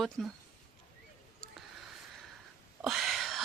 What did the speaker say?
Ой.